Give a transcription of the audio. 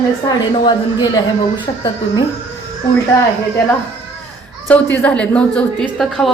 9:30 वाजून गेले आहे, बघू शकता तुम्ही. उलटा आहे त्याला, 34 झालेत, 9:34. तर खावा.